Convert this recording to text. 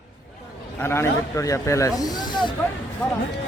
આ રાણી Victoria palace.